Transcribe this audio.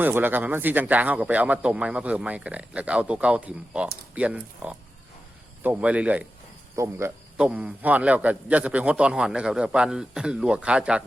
มื้อพุ่นละครับให้มันสีจางๆเฮาก็ไปเอามาต้มใหม่มาเพิ่มใหม่ก็ได้แล้วก็เอาตัวเก่าถิ่มออกเปลี่ยนออก ต้มไว้เรื่อยๆต้มก็ต้มฮ้อนแล้วก็อย่าจะไปหดตอนฮ้อนนะครับเด้อปาน ลวกขาจัก